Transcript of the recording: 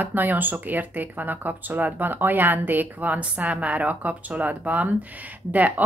Nagyon sok érték van a kapcsolatban, ajándék van számára a kapcsolatban, de